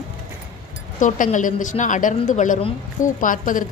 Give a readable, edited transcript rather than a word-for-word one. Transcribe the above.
தோட்டங்கள் இருந்துச்சுன்னா அடர்ந்து வளரும். பூ பார்ப்பதற்கு.